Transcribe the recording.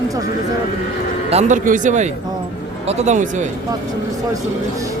দাম দর কি হয়েছে ভাই? কত দাম হয়েছে ভাই? 45, 46।